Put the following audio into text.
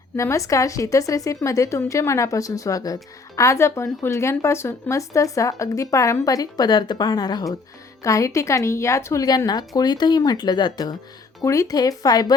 नमस्कार, शीतस रेसिपीमध्ये तुमचे मनापासून स्वागत. आज आपण हुलग्यांपासून मस्त असा अगदी पारंपरिक पदार्थ पाहणार आहोत. काही ठिकाणी याच हुलग्यांना कुळीथही म्हटलं जातं. कुळीथ हे फायबर.